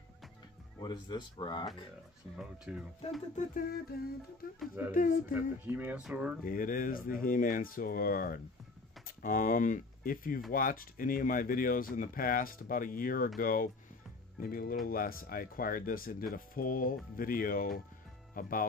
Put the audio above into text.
What is this, Brock? Yeah, some MOTU. Is that the He-Man sword? It is the He-Man sword. If you've watched any of my videos in the past, about a year ago, maybe a little less, I acquired this and did a full video about